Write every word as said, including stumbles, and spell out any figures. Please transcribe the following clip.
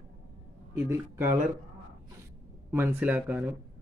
ഇതിൽ കളർ മനസ്സിലാക്കാനും.